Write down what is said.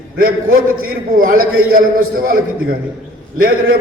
రేపు కోర్టు తీర్పు వాళ్ళకే ఇవ్వాలని వస్తే వాళ్ళకి ఇది, కానీ లేదు రేపు.